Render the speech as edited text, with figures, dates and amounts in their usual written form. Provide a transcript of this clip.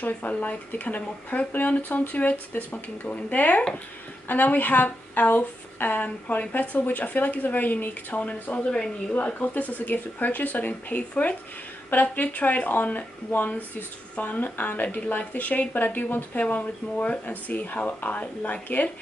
If I like the kind of more purpley undertone to it, this one can go in there. And then we have e.l.f. Party Petal, which I feel like is a very unique tone and it's also very new. I got this as a gift to purchase, so I didn't pay for it. But I did try it on once just for fun, and I did like the shade, but I do want to play around with more and see how I like it.